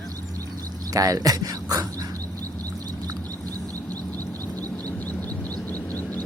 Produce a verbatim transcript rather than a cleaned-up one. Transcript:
Geil.